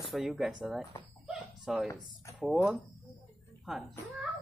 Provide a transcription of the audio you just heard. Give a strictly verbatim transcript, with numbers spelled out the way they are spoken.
For you guys, alright? So it's pull, punch.